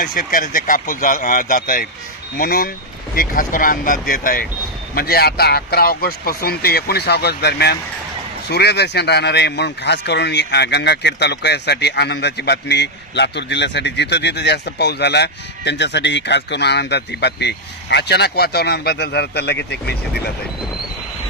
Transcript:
शेतकऱ्याचे कापूस जात आहे, म्हणून हे खास करून अंदाज देत आहे. म्हणजे आता 11 ऑगस्टपासून ते 19 ऑगस्ट दरम्यान सूर्यदर्शन राहणार आहे, म्हणून खास करून गंगाखेड तालुक्यासाठी आनंदाची बातमी. लातूर जिल्ह्यासाठी जिथं जिथं जास्त पाऊस झाला त्यांच्यासाठी ही खास करून आनंदाची बातमी. अचानक वातावरणात बदल झाला तर लगेच एक मेसेज दिला जाईल.